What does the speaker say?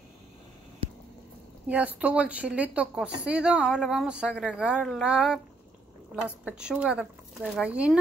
Ya estuvo el chilito cocido. Ahora le vamos a agregar las pechugas de gallina.